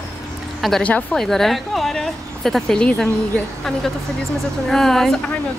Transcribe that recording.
Agora já foi, agora... É agora. Você tá feliz, amiga? Amiga, eu tô feliz, mas eu tô nervosa. Ai, meu